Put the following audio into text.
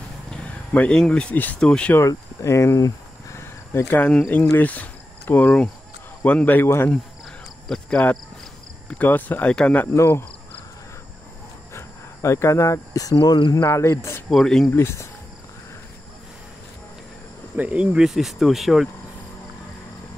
My English is too short and I can English for one by one, but because I cannot know. I cannot small knowledge for English. My English is too short.